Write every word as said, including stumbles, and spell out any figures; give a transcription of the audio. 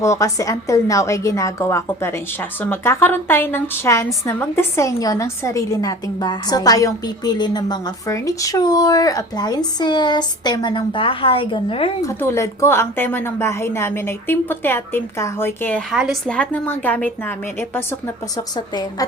Kasi until now ay ginagawa ko pa rin siya. So magkakaroon tayo ng chance na magdisenyo ng sarili nating bahay. So tayong pipili ng mga furniture, appliances, tema ng bahay, ganun. Katulad ko, ang tema ng bahay namin ay team puti at team kahoy, kaya halos lahat ng mga gamit namin ay pasok na pasok sa tema. At